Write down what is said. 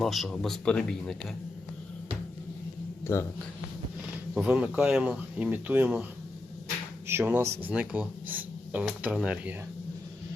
Нашого безперебійника. Так. Вимикаємо, імітуємо, що в нас зникла електроенергія.